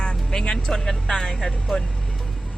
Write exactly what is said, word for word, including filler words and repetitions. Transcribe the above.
ไม่งั้นชนกันตายค่ะทุกคน